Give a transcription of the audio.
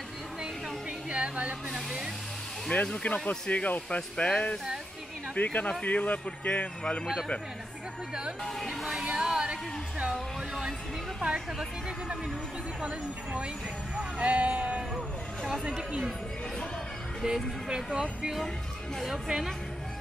Disney, então quem vier vale a pena vir. Mesmo que não consiga o Fast Pass, fica na fila porque vale muito a pena. Fica cuidando. De manhã, a hora que a gente olhou antes de vir pro parque, tava 180 minutos e quando a gente foi, tava 115. Daí a gente enfrentou a fila, valeu a pena.